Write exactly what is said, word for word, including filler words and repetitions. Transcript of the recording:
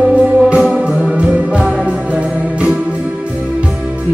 Bờ vai gầy.